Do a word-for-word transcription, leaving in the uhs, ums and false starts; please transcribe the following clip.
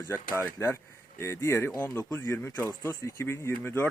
Tarihler. E, diğeri on dokuz yirmi üç Ağustos iki bin yirmi dört.